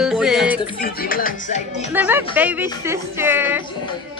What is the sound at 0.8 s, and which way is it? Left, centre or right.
Speech, left.